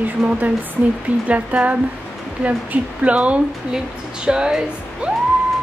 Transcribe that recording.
Je vous montre un petit sneak peek de la table, avec la petite plante, les petites chaises.